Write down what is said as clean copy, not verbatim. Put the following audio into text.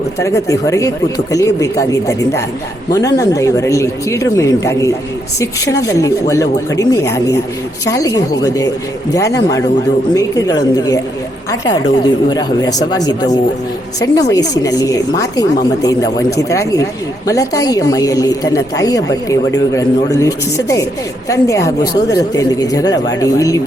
ತರಗತಿ ಹೊರಗೆ ಕೂತು ಕಲಿಯಬೇಕಾಗಿದ್ದರಿಂದ ಮನೋನಂದ ಇವರಲ್ಲಿ ಕೀಳರಿಮೆಯುಂಟಾಗಿ ಶಿಕ್ಷಣದಲ್ಲಿ ಒಲವು ಕಡಿಮೆಯಾಗಿ ಶಾಲೆಗೆ ಹೋಗದೆ ಧ್ಯಾನ ಮಾಡುವುದು, ಮೇಕೆಗಳೊಂದಿಗೆ ಆಟ ಆಡುವುದು ಇವರ ಹವ್ಯಾಸವಾಗಿದ್ದವು. ಸಣ್ಣ ವಯಸ್ಸಿನಲ್ಲಿಯೇ ಮಾತೆಯ ಮಮತೆಯಿಂದ ವಂಚಿತರಾಗಿ ಮಲತಾಯಿಯ ಮೈಯಲ್ಲಿ ತನ್ನ ತಾಯಿಯ ಬಟ್ಟೆ ಒಡವೆಗಳನ್ನು ನೋಡಲು ಇಚ್ಛಿಸದೆ ತಂದೆ ಹಾಗೂ ಸೋದರತ್ತೆಯೊಂದಿಗೆ ಜಗಳವಾಡಿ ಇಲ್ಲಿ.